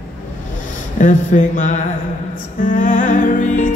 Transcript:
And I think my territory.